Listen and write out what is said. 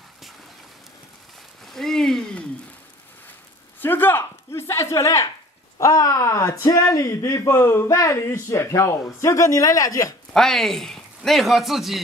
哎，小哥，又下雪了啊！千里冰封，万里雪飘。小哥，你来两句。哎，奈何自己。